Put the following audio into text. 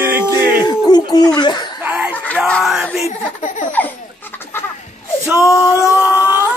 Ку-ку, бля. Solo!